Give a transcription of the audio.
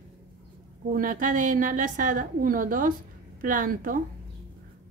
Una cadena, lazada, 1, 2, planto.